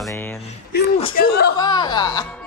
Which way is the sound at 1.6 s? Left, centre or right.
Centre.